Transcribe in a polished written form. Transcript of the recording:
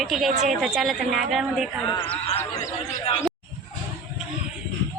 બેઠી ગઈ છે, તો ચાલો તમને આગળ હું દેખાડું.